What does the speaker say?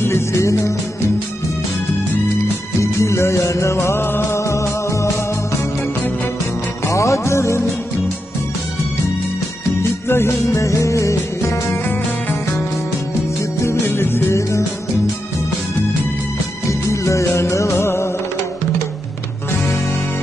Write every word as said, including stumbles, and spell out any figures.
සේනා ඉගිල යනවා ආදරෙන් හිත හින්නහේ සිතුවිලි සේනා ඉගිල යනවා.